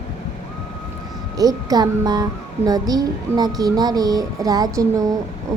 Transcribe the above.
એક ગામમાં નદીના કિનારે રાજનો.